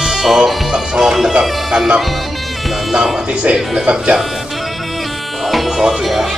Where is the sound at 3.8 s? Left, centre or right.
Right.